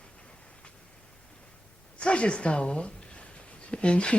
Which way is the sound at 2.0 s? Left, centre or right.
Left.